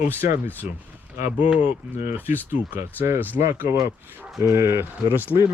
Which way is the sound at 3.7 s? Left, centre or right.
Right.